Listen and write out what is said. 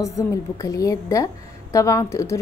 منظم البوكاليات ده طبعا تقدري.